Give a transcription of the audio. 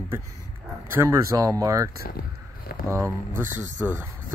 Timber's all marked. This is the